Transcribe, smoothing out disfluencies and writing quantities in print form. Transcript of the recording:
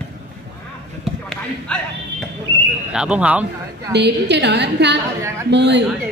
Đỡ bóng hỏng. Điểm cho đội Anh Khanh 10.